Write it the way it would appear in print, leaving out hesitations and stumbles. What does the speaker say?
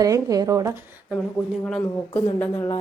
കെയറോടെ നമ്മൾ കുഞ്ഞുങ്ങളെ നോക്കുന്നുണ്ടെന്നുള്ള.